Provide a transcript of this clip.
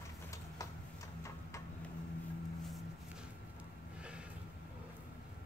(no speech)